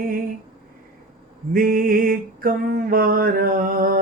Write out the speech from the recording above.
നീക്കം വാരാ.